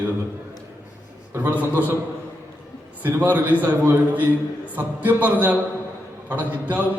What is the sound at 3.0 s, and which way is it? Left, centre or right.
A man's voice, right.